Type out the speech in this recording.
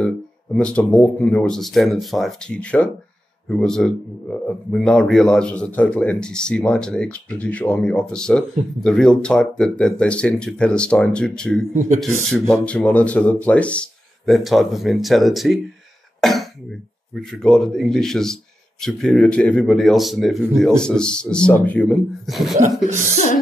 Mr. Morton, who was a Standard 5 teacher, who was we now realize was a total anti-Semite, an ex-British Army officer, the real type that they sent to Palestine to monitor the place, that type of mentality, which regarded English as superior to everybody else and everybody else as subhuman.